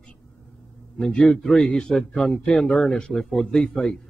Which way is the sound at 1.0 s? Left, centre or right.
Centre.